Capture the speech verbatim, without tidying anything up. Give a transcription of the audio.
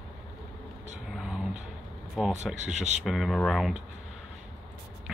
Turn around. The vortex is just spinning them around.